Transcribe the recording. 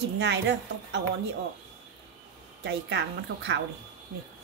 กินง่ายเด้อ ต้องเอาอันนี้ออก ใจกลางมันขาวๆ นี่ นี่